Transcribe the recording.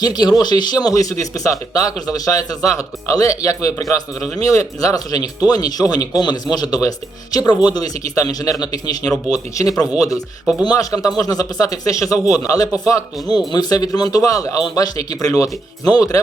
Скільки грошей ще могли сюди списати, також залишається загадкою. Але, як ви прекрасно зрозуміли, зараз уже ніхто нічого нікому не зможе довести. Чи проводились якісь там інженерно-технічні роботи, чи не проводились. По бумажкам там можна записати все, що завгодно, але по факту, ну, ми все відремонтували, а он бачите, які прильоти. Знову треба.